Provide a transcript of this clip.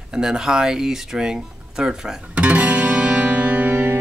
And then high E string, 3rd fret.